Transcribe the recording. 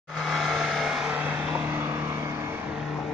(no speech)